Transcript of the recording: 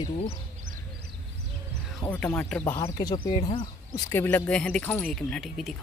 और टमाटर बाहर के जो पेड़ हैं उसके भी लग गए हैं। दिखाऊं एक मिनट, ये भी दिखाऊं।